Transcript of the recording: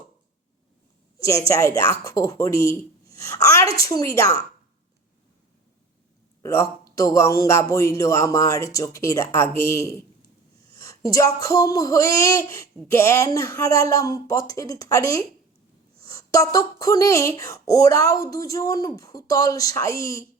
চেঁচায় রাখো হরি, আর ছুমি না। রক্তগঙ্গা বইল আমার চোখের আগে, জখম হয়ে জ্ঞান হারালাম পথের ধারে। ততক্ষণে ওরাও দুজন ভূতল সাই।